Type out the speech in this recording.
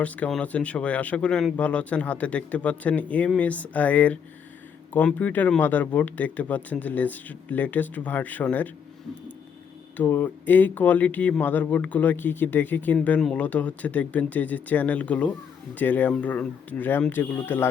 কেমন আছেন সবাই? আশা করি অনেক ভালো আছেন। হাতে দেখতে পাচ্ছেন এমএসআই এর কম্পিউটার মাদারবোর্ড, দেখতে পাচ্ছেন যে লেটেস্ট ভার্সনের। তো এই কোয়ালিটি মাদারবোর্ডগুলো কি কি দেখে কিনবেন, মূলত হচ্ছে দেখবেন যে এই যে চ্যানেলগুলো, যে র্যাম যেগুলোতে।